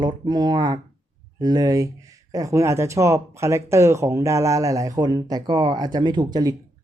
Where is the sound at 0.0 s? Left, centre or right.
Centre.